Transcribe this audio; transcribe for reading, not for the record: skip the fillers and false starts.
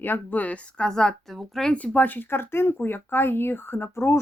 Як би сказати, українці бачать картинку, яка їх напружує.